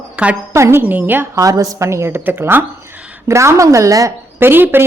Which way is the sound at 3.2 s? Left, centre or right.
Right.